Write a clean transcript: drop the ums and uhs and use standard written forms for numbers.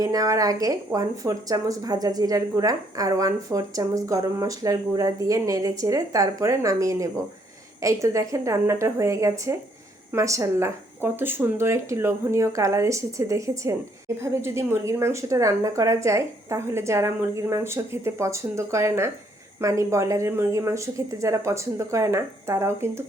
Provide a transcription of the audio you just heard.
নেওয়ার আগে 1/4 চামচ ভাজা জিরার গুঁড়া আর 1/4 চামচ গরম মশলার গুঁড়া দিয়ে নেড়ে চেড়ে তারপরে নামিয়ে নেব। এই তো দেখেন রান্নাটা হয়ে গেছে। মাশাল্লাহ, কত সুন্দর একটি লোভনীয় কালার এসেছে, দেখেছেন? এভাবে যদি মুরগির মাংসটা রান্না করা যায় তাহলে যারা মুরগির মাংস খেতে পছন্দ করে না, মানে ব্রয়লারের মুরগির মাংস খেতে যারা পছন্দ করে না, তারাও কিন্তু